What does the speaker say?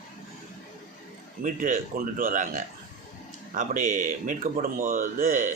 மீட்டு கொண்டுட்டு வராங்க. அப்படி மீட்கப்படும் போது.